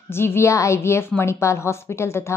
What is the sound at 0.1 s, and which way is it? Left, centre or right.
A woman's voice, left.